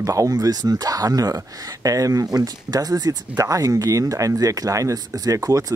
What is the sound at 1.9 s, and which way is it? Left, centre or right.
Speech, right.